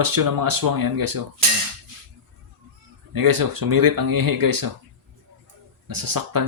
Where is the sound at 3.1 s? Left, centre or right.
Right.